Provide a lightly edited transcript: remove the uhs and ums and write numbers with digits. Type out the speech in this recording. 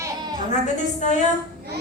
방학은 했어요?